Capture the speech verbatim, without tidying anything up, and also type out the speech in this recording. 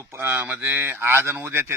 अं, म्हणजे आज आणि उद्याच्या.